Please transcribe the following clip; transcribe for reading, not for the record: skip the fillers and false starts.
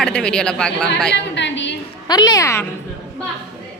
அடுத்த வீடியோவில் பார்க்கலாம். பாய். வரலையா?